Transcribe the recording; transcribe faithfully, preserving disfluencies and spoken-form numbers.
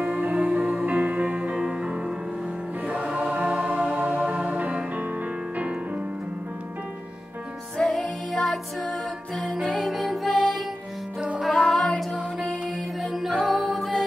You say I took the name in vain, though I don't even know the